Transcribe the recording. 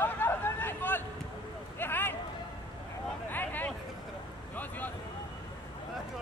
Hand ball. Hey, hand. Hand, hand. Yours, yours.